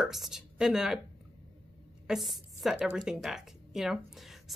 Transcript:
First, and then I set everything back, you know?